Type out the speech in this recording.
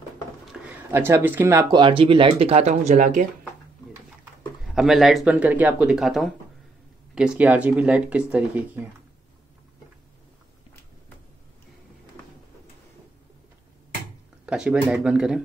अच्छा, अब इसकी मैं आपको RGB light दिखाता हूँ जला के। अब मैं लाइट्स बंद करके आपको दिखाता हूँ कि इसकी RGB light किस तरीके की है। काशी भाई लाइट बंद करें।